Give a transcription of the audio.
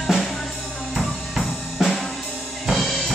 (no speech)